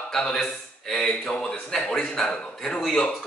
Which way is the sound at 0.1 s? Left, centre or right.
Centre.